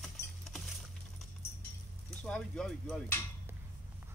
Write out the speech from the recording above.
કિસ્સો આવી ગયો, આવી ગયો, આવી ગયો.